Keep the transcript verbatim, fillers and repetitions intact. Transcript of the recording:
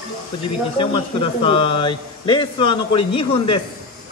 くじ引きしてお待ちください。レースは残りにふんです。